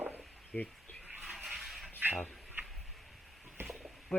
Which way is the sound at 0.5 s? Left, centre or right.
Centre.